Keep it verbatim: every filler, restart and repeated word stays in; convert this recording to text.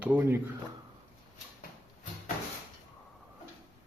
Тронік.